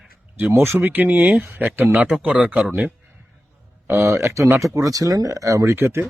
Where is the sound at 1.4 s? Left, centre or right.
Right.